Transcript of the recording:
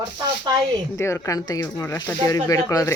ದೇವ್ರ ಕಣ್ ತೆಗಿಬೇಕು ನೋಡ್ರಿ, ಅಷ್ಟ ದೇವ್ರಿಗೆ ಬೇಡ್ಕೊಳ್ಳೋದ್ರಿ.